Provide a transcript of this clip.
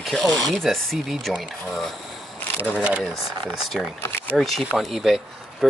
Oh, it needs a CV joint or whatever that is for the steering. Very cheap on eBay.